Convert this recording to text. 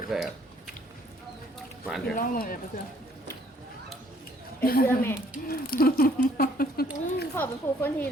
แซ่บ หวาน กินลองมือเลยไปเชื่อ เชื่อแม่ พ่อเป็นผู้คนที่